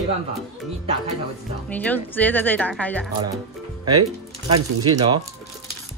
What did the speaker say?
没办法，你打开才会知道。你就直接在这里打开一下。好了，哎，按属性哦。